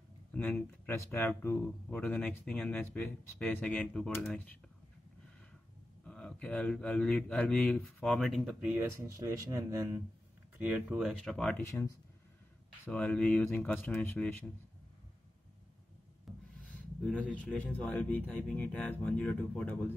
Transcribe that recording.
And then press tab to go to the next thing, and then space again to go to the next. Okay, I'll be formatting the previous installation and then create two extra partitions. So I'll be using custom installations. Windows installation, so I'll be typing it as 102400.